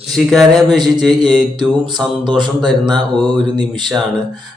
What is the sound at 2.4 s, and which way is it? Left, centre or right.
Speech, centre.